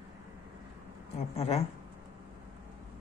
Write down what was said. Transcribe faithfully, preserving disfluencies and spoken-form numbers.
তো আপনারা।